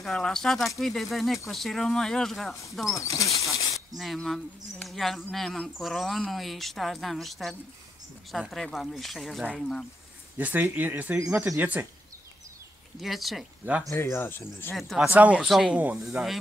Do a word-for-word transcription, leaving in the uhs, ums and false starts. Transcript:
A sad ako vide da je neko siroma, još ga dole stiska. Nemam, ja nemam koronu i šta znam šta, šta trebam više još da imam. Jeste, jeste, imate djece? Djece. Da? E, ja sam je. A samo, Eto, to mi je sin. samo on, da.